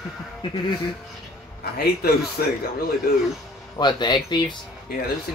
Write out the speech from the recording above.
I hate those things. I really do. What, the egg thieves? Yeah, those things.